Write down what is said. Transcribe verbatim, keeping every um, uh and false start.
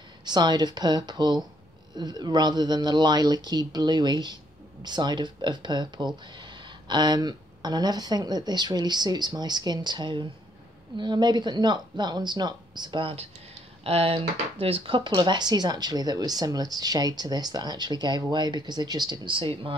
side of purple rather than the lilac-y bluey side of, of purple. Um, and I never think that this really suits my skin tone. No, maybe that not that one's not so bad. Um, there's a couple of Essies actually that were similar shade to this that I actually gave away because they just didn't suit my